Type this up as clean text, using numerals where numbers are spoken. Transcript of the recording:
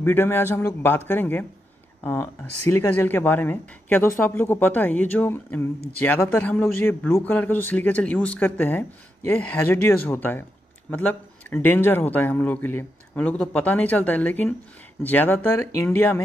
Video में आज हम लोग बात करेंगे सिलिका जेल के बारे में। क्या दोस्तों आप लोग को पता है ये जो ज़्यादातर हम लोग ये ब्लू कलर का जो silica gel use करते हैं ये हैजर्डियस होता है, मतलब डेंजर होता है हम लोगों के लिए। हम लोग को तो पता नहीं चलता है, लेकिन ज़्यादातर इंडिया में।